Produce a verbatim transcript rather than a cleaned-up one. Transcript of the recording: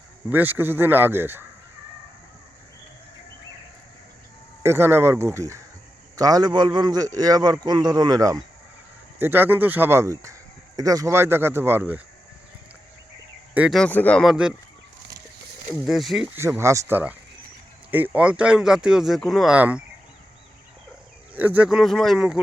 বেশ কিছুদিন আগের। এখানে আবার গুটি। তাহলে বলবেন যে এ আবার কোন ধরনের আম? এটা কিন্তু স্বাভাবিক, এটা সবাই দেখাতে পারবে। এটা হচ্ছে আমাদের দেশি সে ভাস্তারা। এই অল টাইম জাতীয় যে কোনো আম যে কোনো সময় মুকুল।